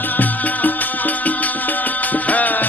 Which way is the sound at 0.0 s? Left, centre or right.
Left.